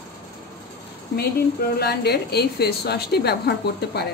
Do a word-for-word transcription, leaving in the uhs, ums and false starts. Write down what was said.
Made in পোল্যান্ডের এই face ওয়াশটি ব্যবহার করতে পারেন।